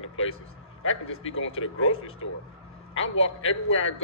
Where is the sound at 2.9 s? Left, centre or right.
Left.